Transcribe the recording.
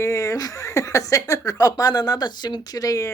Senin romanına da sümküreyim.